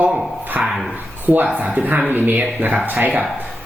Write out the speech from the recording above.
องผ่านขั้ว 3.5 มิลลิเมตรนะครับ ใช้กับ